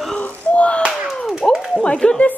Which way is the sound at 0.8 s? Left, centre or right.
Centre.